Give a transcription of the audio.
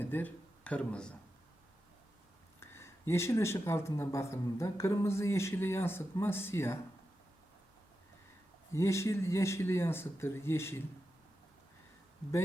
Nedir? Kırmızı. Yeşil ışık altında bakıldığında kırmızı yeşili yansıtmaz, siyah. Yeşil yeşili yansıtır, yeşil.